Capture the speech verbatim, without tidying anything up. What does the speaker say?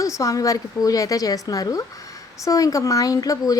స్వామివారికి పూజ అయితే చేస్తున్నారు. సో ఇంకా మా ఇంట్లో పూజ.